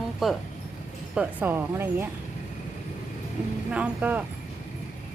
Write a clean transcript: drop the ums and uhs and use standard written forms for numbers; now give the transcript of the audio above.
เปิด สองอะไรเงี้ย แม่อ้อมก็